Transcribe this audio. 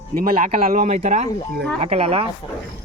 ನಿಮ್ಮಲ್ಲಿ ಹಾಕಲ್ಲ ಅಲ್ವಾ ಈ ಥರ? ಹಾಕಲ್ಲ.